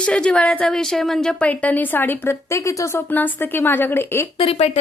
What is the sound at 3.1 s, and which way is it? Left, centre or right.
A woman's voice, left.